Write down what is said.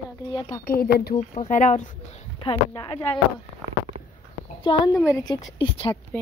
रख दिया ताकि इधर धूप वगैरह और ठंड ना जाए। और चांद मेरे चिक्स इस छत पे।